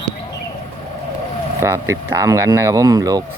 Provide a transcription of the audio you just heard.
ฝากติดตามกันนะครับผมโลก